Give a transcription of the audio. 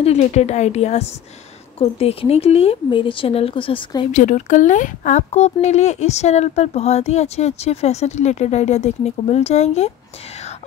Related ideas को देखने के लिए मेरे चैनल को सब्सक्राइब ज़रूर कर लें। आपको अपने लिए इस चैनल पर बहुत ही अच्छे अच्छे fashion related idea देखने को मिल जाएंगे।